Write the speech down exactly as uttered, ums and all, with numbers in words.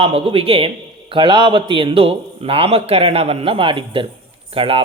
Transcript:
ಮಗುವಿಗೆ ಕಳಾವತಿ ಎಂದು ನಾಮಕರಣವನ್ನು ಮಾಡಿದ್ದರು. ಕಳಾ.